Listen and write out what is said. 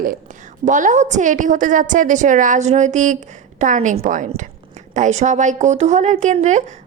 বলা হচ্ছে এটি হতে যাচ্ছে দেশের রাজনৈতিক টার্নিং পয়েন্ট। তাই সবাই কৌতূহলের কেন্দ্রে।